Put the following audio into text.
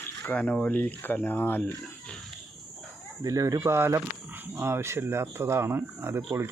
Conolly canal. ഇതിലൊരു പാലം ആവശ്യമില്ലാത്തതാണ്, അത്.